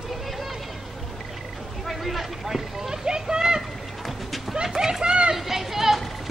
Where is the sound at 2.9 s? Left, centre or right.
Centre.